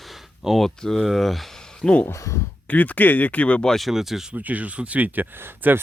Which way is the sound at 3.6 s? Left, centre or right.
Centre.